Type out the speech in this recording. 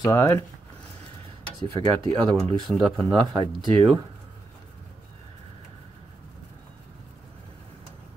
Side. See if I got the other one loosened up enough. I do.